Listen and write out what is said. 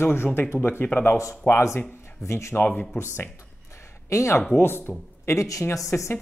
Eu juntei tudo aqui para dar os quase 29%. Em agosto, ele tinha